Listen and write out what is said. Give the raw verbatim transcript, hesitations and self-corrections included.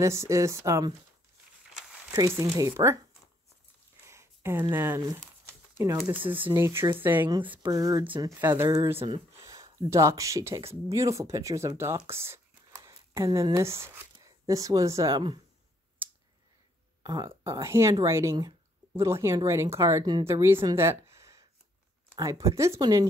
This is um, tracing paper. And then, you know, this is nature things, birds and feathers and ducks. She takes beautiful pictures of ducks. And then this, this was um, a, a handwriting, little handwriting card. And the reason that I put this one in